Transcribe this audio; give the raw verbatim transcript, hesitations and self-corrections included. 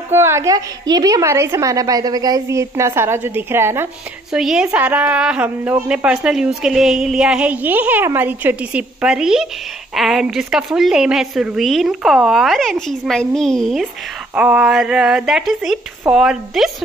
को आ गया। ये भी हमारा ही सामान है bye the way guys, ये इतना सारा जो दिख रहा है ना, सो ये सारा हम लोग ने पर्सनल यूज़ के लिए ही लिया है। ये है हमारी छोटी सी परी एंड जिसका फुल नेम है Surveen Kaur and she is my niece. और that is it for this.